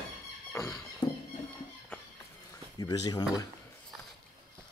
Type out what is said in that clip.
You busy, homeboy?